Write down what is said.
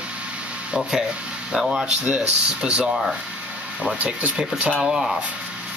Okay, now watch this. It's bizarre. I'm going to take this paper towel off.